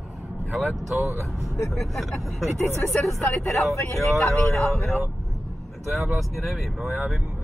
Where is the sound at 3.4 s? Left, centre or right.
Left.